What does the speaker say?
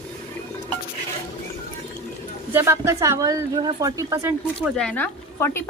जब आपका चावल जो है 40% कुक हो जाए ना, 40।